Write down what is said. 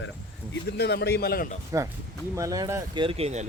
ഇതിന്റെ നമ്മുടെ ഈ മല കണ്ടോ, ഈ മലയുടെ കയറി കഴിഞ്ഞാൽ.